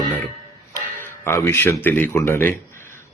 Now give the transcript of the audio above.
ఉన్నారు. ఆ విషయం తెలియకుండానే.